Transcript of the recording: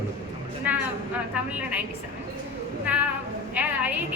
நான் தமிழில் 97. நான் ஐஐடி.